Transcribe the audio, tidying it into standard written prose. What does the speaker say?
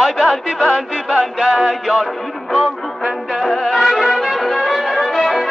Ay bəndi, bəndi, bəndə, yar gülüm qaldı səndə.